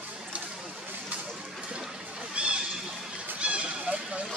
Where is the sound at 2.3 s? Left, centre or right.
Right.